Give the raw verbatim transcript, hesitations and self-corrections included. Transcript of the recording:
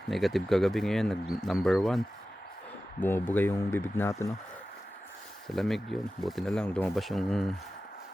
Negative kagabi, ngayon nag number one. Bumubuga yung bibig natin, no. Sa lamig yun. Buti na lang lumabas yung.